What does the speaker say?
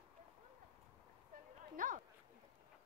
No.